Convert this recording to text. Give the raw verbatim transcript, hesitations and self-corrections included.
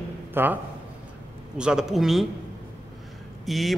Tá? Usada por mim. E